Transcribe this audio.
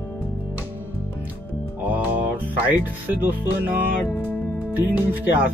और साइड से दोस्तों ना 3 इंच के।